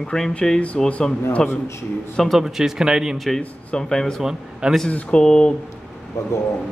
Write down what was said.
Cream cheese or some type of cheese. Some type of cheese, Canadian cheese, some famous one. And this is called Bagoong.